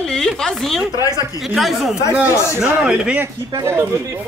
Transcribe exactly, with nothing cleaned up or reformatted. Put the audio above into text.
Ali, sozinho. E traz aqui. E traz um. Não, não, não, ele vem aqui e pega aqui.